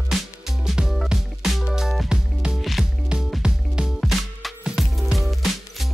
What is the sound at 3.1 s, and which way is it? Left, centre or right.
Music, centre.